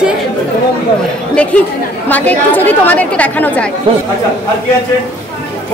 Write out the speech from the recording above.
দেখি মাকে একটু যদি তোমাদেরকে দেখানো যায়। আচ্ছা, আর কি আছে?